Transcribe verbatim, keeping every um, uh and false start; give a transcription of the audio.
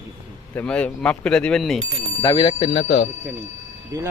তো মা- মাফ করে দিবেন নি? দাবি রাখতেন না তো? বুঝছেন। দিলাম।